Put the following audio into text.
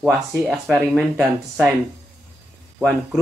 Kuasi eksperimen dan desain. One.